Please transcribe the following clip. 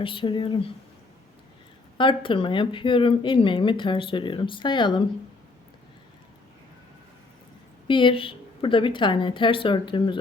Ters örüyorum. Arttırma yapıyorum. İlmeğimi ters örüyorum. Sayalım. 1, burada bir tane ters ördüğümüz.